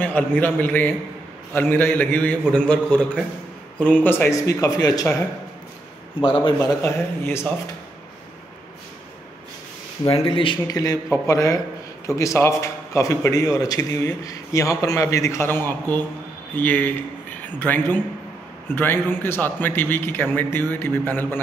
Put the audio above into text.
अलमीरा मिल रही है, अलमीरा ये लगी हुई है, वुडन वर्क हो रखा है। रूम का साइज़ भी काफ़ी अच्छा है, 12 बाई 12 का है। ये साफ्ट वेंटिलेशन के लिए प्रॉपर है क्योंकि साफ्ट काफ़ी बड़ी और अच्छी दी हुई है। यहाँ पर मैं अभी दिखा रहा हूँ आपको ये drawing room. Drawing room के साथ में टीवी की कैबिनेट दी हुई है, टीवी पैनल बना।